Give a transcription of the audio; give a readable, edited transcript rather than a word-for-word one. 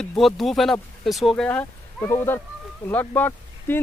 बहुत धूप है ना, सो गया है। देखो उधर लगभग 3।